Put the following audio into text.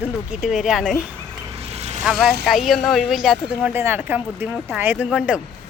ഇതും തൂക്കിയിട്ട് വരികയാണ്. അപ്പം കൈയൊന്നും ഒഴിവില്ലാത്തതും കൊണ്ട് നടക്കാൻ ബുദ്ധിമുട്ടായതും കൊണ്ടും.